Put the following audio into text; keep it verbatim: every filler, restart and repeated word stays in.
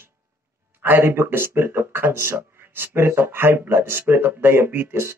I rebuke the spirit of cancer, spirit of high blood, spirit of diabetes.